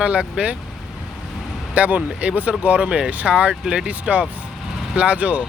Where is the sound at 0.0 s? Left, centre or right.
Right.